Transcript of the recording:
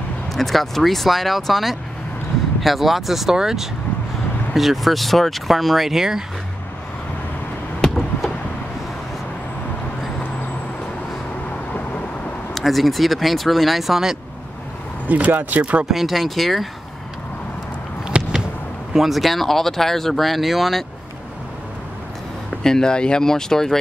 It's got 3 slide outs on it. Has lots of storage. Here's your first storage compartment right here. As you can see, the paint's really nice on it. You've got your propane tank here. Once again, all the tires are brand new on it. And you have more storage right